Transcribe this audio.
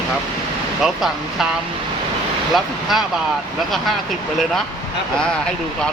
ครับ เราสั่งชามละ15 บาทแล้วก็50ไปเลยนะ ครับผม ให้ดูความ